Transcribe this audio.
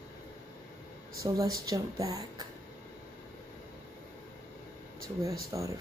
So let's jump back to where I started.